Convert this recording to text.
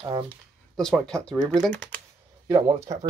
This won't cut through everything. You don't want it to cut through.